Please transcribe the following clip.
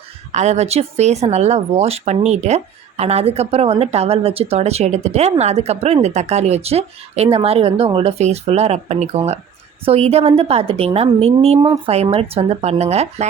அதை வச்சு ஃபேஸை நல்லா வாஷ் பண்ணிவிட்டு, அண்ட் அதுக்கப்புறம் வந்து டவல் வச்சு தொடச்சி எடுத்துகிட்டு, அதுக்கப்புறம் இந்த தக்காளி வச்சு இந்த மாதிரி வந்து உங்களோட ஃபேஸ் ஃபுல்லாக ரப் பண்ணிக்கோங்க. ஸோ இதை வந்து பார்த்துட்டிங்கன்னா மினிமம் 5 மினிட்ஸ் வந்து பண்ணுங்கள்.